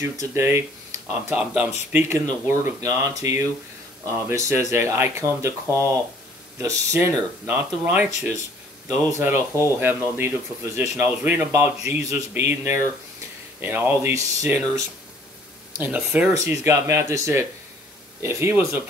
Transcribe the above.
You today. I'm speaking the word of God to you. It says that I come to call the sinner, not the righteous. Those that are whole have no need of a physician. I was reading about Jesus being there and all these sinners. And the Pharisees got mad. They said, if he was a